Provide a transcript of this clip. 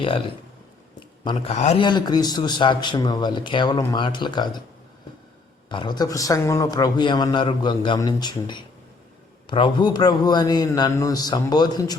చేయాలి. మన కార్యాలు క్రీస్తుకు సాక్ష్యం ఇవ్వాలి, కేవలం మాటలు కాదు. పర్వత ప్రసంగంలో ప్రభు ఏమన్నారు గమనించండి. ప్రభు ప్రభు అని నన్ను సంబోధించు.